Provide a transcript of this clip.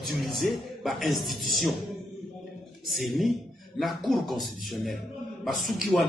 Utiliser bainstitution CENI na Cour constitutionnelle, basuki wana.